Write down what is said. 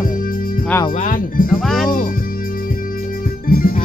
อ้าววัน วัน